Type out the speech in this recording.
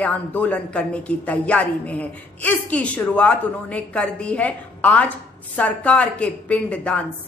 आंदोलन करने की तैयारी में है। इसकी शुरुआत उन्होंने कर दी है आज सरकार के पिंडदान से।